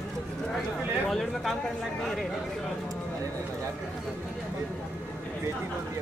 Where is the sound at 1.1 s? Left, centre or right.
Centre.